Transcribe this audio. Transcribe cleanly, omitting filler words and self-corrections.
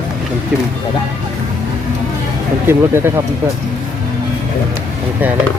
น้ำจิ้ม น้ำจิ้มรสเด็ดนะครับเพื่อนๆของแท้เลย